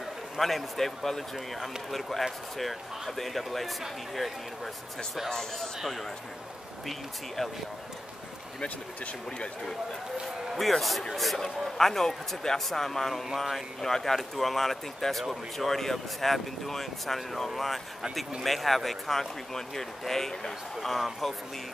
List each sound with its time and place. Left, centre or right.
0.4 s speech: centre
8.6 s speech: left
10.2 s speech: centre